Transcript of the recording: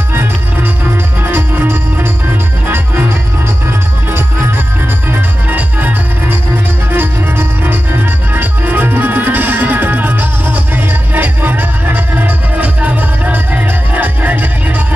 (no speech)